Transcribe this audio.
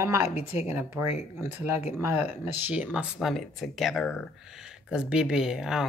I might be taking a break until I get my shit, my stomach together. Because, baby, I don't.